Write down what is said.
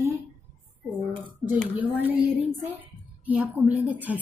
और जो ये वाले इयरिंग्स हैं ये आपको मिलेंगे 6।